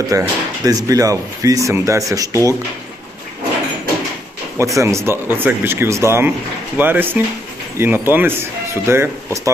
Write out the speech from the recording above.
Десь біля 8-10 штук. Оцих бичків здам в вересні і натомість сюди поставлю.